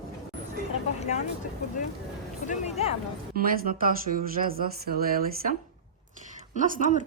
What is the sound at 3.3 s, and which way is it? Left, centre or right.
Speech, right.